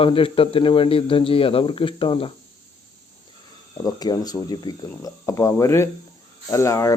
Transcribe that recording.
ഇഷ്ടത്തിന് വേണ്ടി യുദ്ധം ചെയ്യുക, അതവർക്ക് ഇഷ്ടമല്ല. അതൊക്കെയാണ് സൂചിപ്പിക്കുന്നത്. അപ്പോൾ അവർ അല്ല.